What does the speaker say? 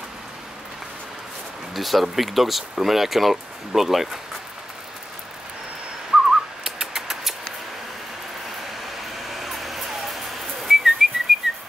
These are big dogs, Romania Kennel bloodline.